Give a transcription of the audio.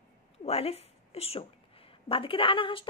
وألف الشغل. بعد كده أنا هشتغل.